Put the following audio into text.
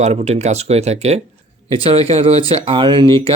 Arbutin কাজ করে থাকে। এছাড়াও এখানে রয়েছে আর্নিকা।